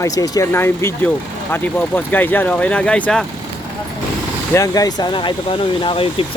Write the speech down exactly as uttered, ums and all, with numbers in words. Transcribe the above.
I-share na yung video at ipopost guys. Yan, okay na guys ha. Yan guys, sana kahit paano may nakakayong tips.